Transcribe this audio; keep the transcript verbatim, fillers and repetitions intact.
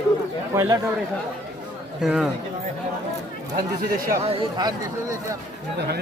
पहिला डवरे. घाण दिसू दे.